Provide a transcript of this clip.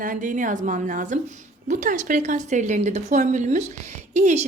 Yazmam lazım. Bu tarz frekans serilerinde de formülümüz I eşittir.